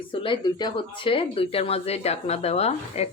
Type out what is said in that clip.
চুলায় দুইটা হচ্ছে, দুইটার মাঝে ডাকনা দেওয়া। এক।